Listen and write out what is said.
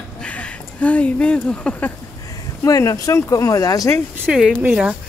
Ay, Bego. Bueno, son cómodas, ¿eh? Sí, mira.